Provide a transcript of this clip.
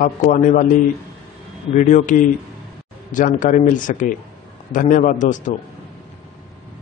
आपको आने वाली वीडियो की जानकारी मिल सके। धन्यवाद दोस्तों।